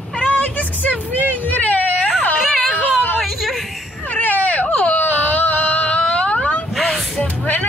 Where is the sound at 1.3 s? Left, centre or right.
Left.